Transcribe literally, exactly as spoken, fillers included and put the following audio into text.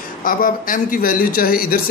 अब आप m की वैल्यू चाहे इधर से।